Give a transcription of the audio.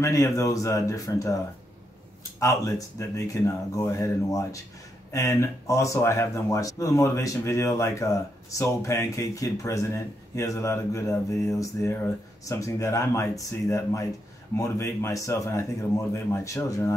Many of those different outlets that they can go ahead and watch. And also I have them watch a little motivation video like SoulPancake Kid President. He has a lot of good videos there, or something that I might see that might motivate myself, and I think it'll motivate my children.